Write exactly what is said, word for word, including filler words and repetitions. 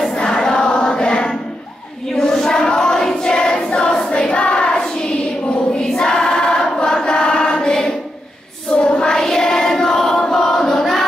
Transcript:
Z narodem. Już tam ojciec do swej Basi mówi zapłakany. Słuchaj jeno, bono.